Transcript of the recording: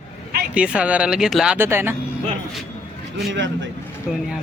30,000ला घेतलं. आदत आहे ना? दोन्ही. दोन्ही.